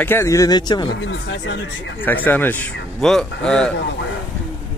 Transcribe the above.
Aka, yili nechi buni? 83. 83. Bu.